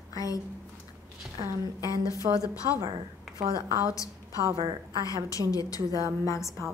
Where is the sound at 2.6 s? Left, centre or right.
Right.